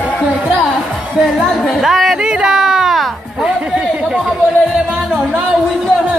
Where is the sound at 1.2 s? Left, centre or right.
Centre.